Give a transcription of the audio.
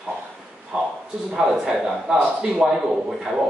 好，这是他的菜单。那另外一个，我回台湾。